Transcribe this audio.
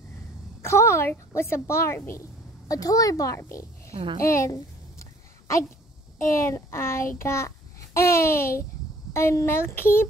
Car was a Barbie, a toy Barbie. And I got a Milky.